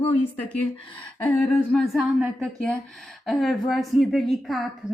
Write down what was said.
Jest takie rozmazane, takie właśnie delikatne.